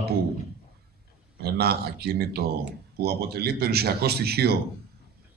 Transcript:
Που ένα ακίνητο που αποτελεί περιουσιακό στοιχείο.